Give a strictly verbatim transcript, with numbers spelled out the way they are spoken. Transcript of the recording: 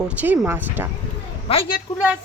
করছে এই মাছটা। ভাই, গেট খুলে।